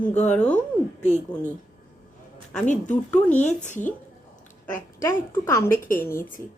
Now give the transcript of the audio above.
গরম বেগুনি আমি দুটো নিয়েছি, একটা একটু কামড়ে খেয়ে নিয়েছি।